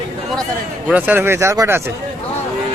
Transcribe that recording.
গোড়া স্যার হয়েছে। আর কয়টা আছে?